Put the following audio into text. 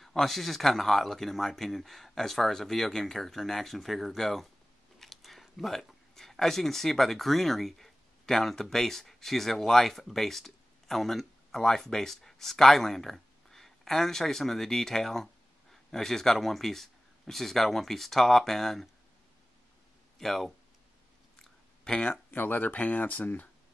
Well, she's just kind of hot looking in my opinion, as far as a video game character and action figure go. But as you can see by the greenery down at the base, she's a life-based element, a life-based Skylander. And I'll show you some of the detail. You know, she's got a one-piece. She's got a one-piece top and, you know, leather pants and